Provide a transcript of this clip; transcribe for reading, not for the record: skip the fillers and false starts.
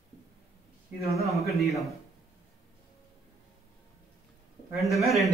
இது வந்து நமக்கு நீளம். ரெண்டுமே 2.